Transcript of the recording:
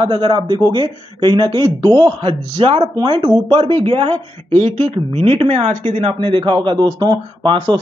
अगर आप देखोगे कहीं ना कहीं 2000 पॉइंट ऊपर भी गया है एक एक मिनट में। आज के दिन आपने देखा होगा दोस्तों 500।